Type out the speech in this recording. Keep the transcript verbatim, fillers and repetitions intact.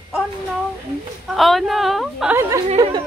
Oh no. Oh no. Oh no.